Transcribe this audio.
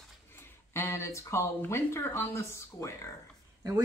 And it's called Winter on the Square. And we